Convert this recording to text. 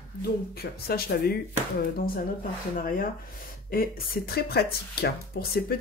Donc ça, je l'avais eu dans un autre partenariat et c'est très pratique pour ces petits.